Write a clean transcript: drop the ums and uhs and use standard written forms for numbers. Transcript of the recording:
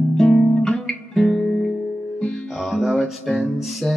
Although it's been said.